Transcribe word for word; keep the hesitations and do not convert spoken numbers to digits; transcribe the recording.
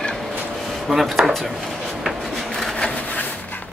Buon appetito.